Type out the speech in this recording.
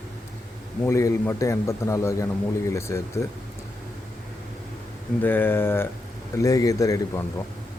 மூலிகைகள் மட்டும் 84 வகையான மூலிகைகளை சேர்த்து இந்த லேகியத்தை ரெடி பண்ணுறோம்.